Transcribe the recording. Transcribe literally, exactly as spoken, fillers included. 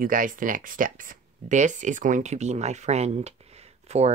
You guys the next steps. This is going to be my friend for